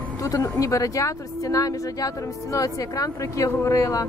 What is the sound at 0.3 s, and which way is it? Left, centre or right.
Speech, left.